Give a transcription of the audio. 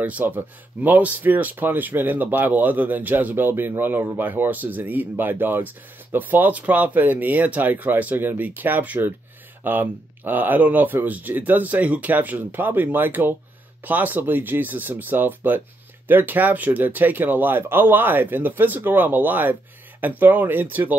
Sulfur. Most fierce punishment in the Bible, other than Jezebel being run over by horses and eaten by dogs. The false prophet and the Antichrist are going to be captured. I don't know if it was, it doesn't say who captures them. Probably Michael, possibly Jesus himself, but they're captured. They're taken alive, alive in the physical realm, alive, and thrown into the